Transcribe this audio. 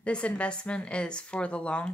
This investment is for the long